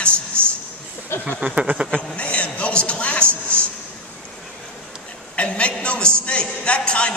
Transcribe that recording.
Glasses. Oh man, those glasses. And make no mistake, that kind